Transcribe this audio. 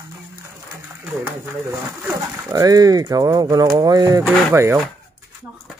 Để này xuống đây được không? Ấy, cháu nó có cái vẩy không?